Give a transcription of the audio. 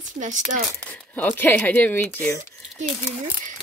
It's messed up. Okay, I didn't mean to. Okay, Junior.